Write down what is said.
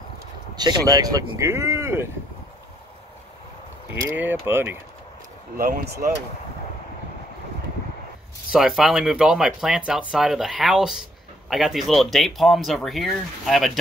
Chicken legs looking good. Yeah, buddy. Low and slow. So I finally moved all my plants outside of the house. I got these little date palms over here. I have a